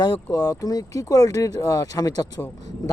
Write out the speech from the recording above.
যাই হোক, তুমি কি কোয়ালিটির স্বামী চাচ্ছ?